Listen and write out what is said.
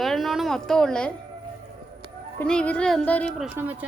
ഏഴെണ്ണമാണ് മൊത്തം ഉള്ളത്. പിന്നെ ഇവരിൽ എന്താ ഒരു പ്രശ്നം വെച്ചാൽ.